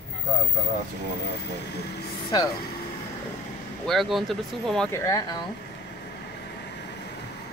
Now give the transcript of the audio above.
So we're going to the supermarket right now.